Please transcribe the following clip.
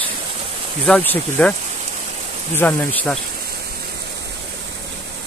Güzel bir şekilde düzenlemişler.